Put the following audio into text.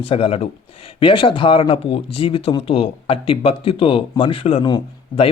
వేషధారణపు జీవితంతో అట్టి భక్తితో మనుషులను.